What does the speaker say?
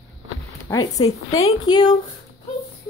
All right, say thank you.